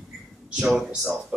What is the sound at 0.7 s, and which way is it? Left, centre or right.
Speech, centre.